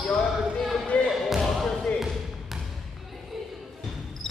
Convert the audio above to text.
いよ、グッディグッディ。おー、惜しい惜しい。